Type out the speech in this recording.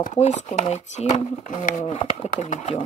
По поиску найти это видео.